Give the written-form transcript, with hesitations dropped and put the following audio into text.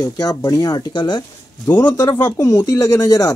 क्या बढ़िया आर्टिकल है, दोनों तरफ आपको मोती लगे नजर आ।